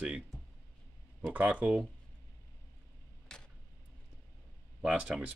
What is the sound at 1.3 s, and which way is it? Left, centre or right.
Speech, right.